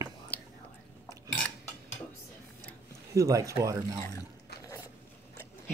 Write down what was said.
Watermelon. Who likes watermelon?